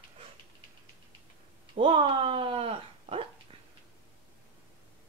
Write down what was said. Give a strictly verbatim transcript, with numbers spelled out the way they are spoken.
What? What?